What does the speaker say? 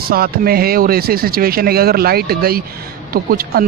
साथ में है और ऐसी सिचुएशन है कि अगर लाइट गई तो कुछ।